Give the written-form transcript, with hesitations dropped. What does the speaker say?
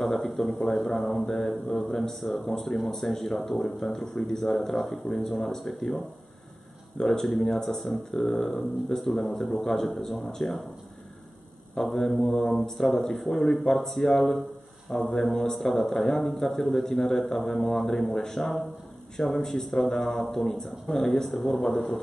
Strada Pictor Nicolae Brană, unde vrem să construim un sens giratoriu pentru fluidizarea traficului în zona respectivă, deoarece dimineața sunt destul de multe blocaje pe zona aceea. Avem strada Trifoiului parțial, avem strada Traian din cartierul de Tineret, avem Andrei Mureșan și avem și strada Tonița. Este vorba de